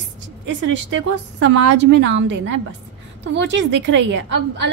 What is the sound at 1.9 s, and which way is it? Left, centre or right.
A woman's voice, right.